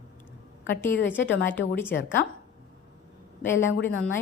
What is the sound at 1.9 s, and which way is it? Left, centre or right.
Speech, left.